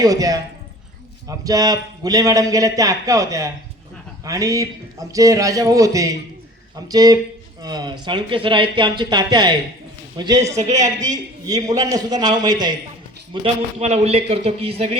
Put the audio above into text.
होत्या, आमच्या गुले मॅडम गेल्या त्या अक्का होत्या आणि आमचे राजाभाऊ होते, आमचे साळुंके सर आहेत ते आमचे तात्या आहेत. म्हणजे सगळे अगदी ही मुलांना सुद्धा नावं माहीत आहेत. मुद्दामून तुम्हाला उल्लेख करतो की ही सगळी.